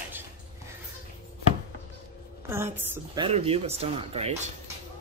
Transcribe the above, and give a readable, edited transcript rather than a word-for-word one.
That's a better view, but still not great.